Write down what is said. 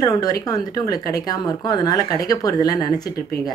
Round வரைக்கும் வந்துட்டு உங்களுக்கு கிடைக்காம இருக்கும். அதனால் கிடைக்க போகிறதில்ல நினச்சிட்டு இருப்பீங்க.